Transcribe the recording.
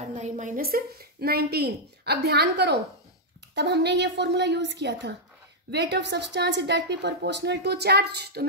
9 minus 19। अब ध्यान करो, तब हमने ये फॉर्मूला यूज किया था, weight of substance is directly proportional to charge। तो।